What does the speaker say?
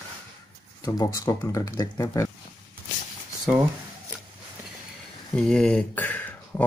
तो बॉक्स को ओपन करके देखते हैं पहले। ये एक।